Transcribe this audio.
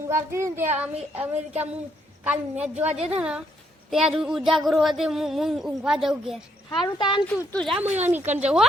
ઊંઘ આવતી હતી ને તે અમેરિકા હું કાલ મેચ જોવા જતો ને ત્યાં ઉજાગરો હતો, હું ઊંઘવા જાઉં ઘેર. સારું તાન, તું જા, હું નીકળ જવું હો.